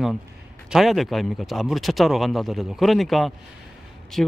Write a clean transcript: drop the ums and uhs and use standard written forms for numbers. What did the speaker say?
자야 될 거 아닙니까? 아무리 첫 자로 간다 하더라도. 그러니까 지금.